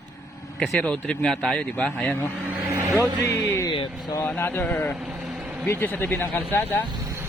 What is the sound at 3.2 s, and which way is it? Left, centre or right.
Speech, left.